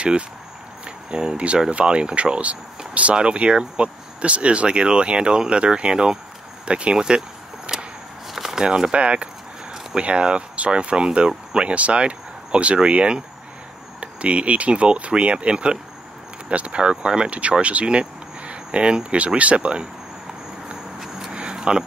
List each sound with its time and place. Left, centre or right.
0.8 s speech: right
6.6 s vehicle: right
8.3 s speech: centre; by 19.9 s right
21.3 s a sound: right